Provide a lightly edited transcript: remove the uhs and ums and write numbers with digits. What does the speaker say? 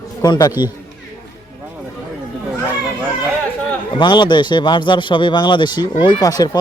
কোনটা কি বাংলাদেশ? এই বাজার সবই বাংলাদেশি। ওই পাশের।